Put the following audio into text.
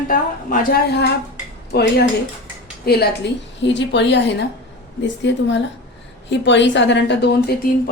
आता माझ्या ह्या पळी आहे तेलातली, ही जी पळी आहे ना, दिसते तुम्हाला, ही पळी साधारणतः 2 ते 3.